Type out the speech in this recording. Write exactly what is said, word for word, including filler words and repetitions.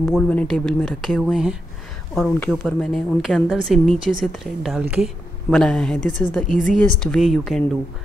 Mould मैंने table में रखे हुए हैं और उनके ऊपर मैंने उनके अंदर से नीचे से थ्रेड डाल के बनाया है। This is the easiest way you can do.